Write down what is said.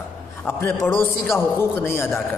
अपने पड़ोसी का हुकूक नहीं अदा करता।